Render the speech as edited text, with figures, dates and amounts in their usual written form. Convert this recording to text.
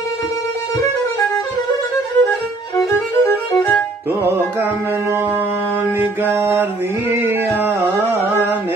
Το καμένον η καρδίαν.